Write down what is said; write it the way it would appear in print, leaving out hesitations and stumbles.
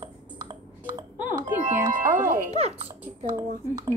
O, pięknie. I. Patrzcie było.